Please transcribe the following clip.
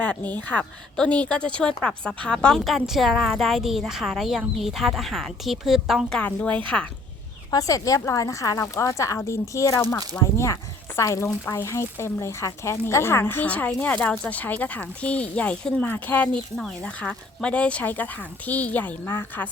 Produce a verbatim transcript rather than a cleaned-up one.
แบบนี้ค่ะ ตัวนี้ก็จะช่วยปรับสภาพป้องกันเชื้อราได้ดีนะคะ และยังมีธาตุอาหารที่พืชต้องการด้วยค่ะ พอเสร็จเรียบร้อยนะคะ เราก็จะเอาดินที่เราหมักไว้เนี่ยใส่ลงไปให้เต็มเลยค่ะ แค่นี้กระถางที่ใช้เนี่ยเราจะใช้กระถางที่ใหญ่ขึ้นมาแค่นิดหน่อยนะคะ ไม่ได้ใช้กระถางที่ใหญ่มากค่ะ